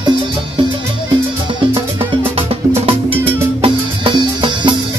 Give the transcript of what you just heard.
(no speech)